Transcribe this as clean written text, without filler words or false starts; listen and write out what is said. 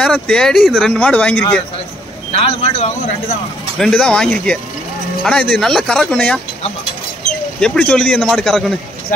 நேரம் தேடி இந்த ரெண்டு மாடு வாங்கியிருக்கேன். 4 மாடு வாங்குவோம், 2 தான் வாங்குவோம். 2 தான் வாங்கியிருக்கேன். ஆனா இது நல்ல கறக்குணையா? ஆமா. எப்படி சொல்லுது இந்த மாடு கறக்குன்னு?